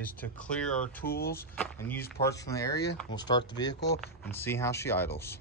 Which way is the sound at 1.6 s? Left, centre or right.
Centre.